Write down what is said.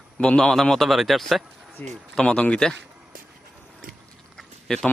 বন্ধু আমাদের মতো বেড়াইতে আসছে তমাতুঙ্গিতে। এই।